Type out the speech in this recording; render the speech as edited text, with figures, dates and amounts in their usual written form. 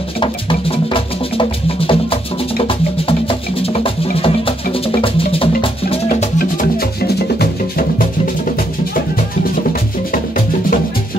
(no speech)